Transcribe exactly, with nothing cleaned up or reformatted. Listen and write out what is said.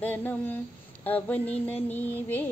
అవనిన నీవే.